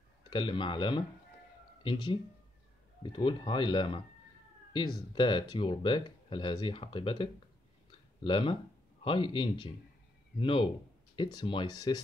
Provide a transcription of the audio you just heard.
تتكلم مع لاما. إنجي بتقول: Hi لاما، is that your bag؟ هل هذه حقيبتك؟ لاما: Hi إنجي، no، it's my sister.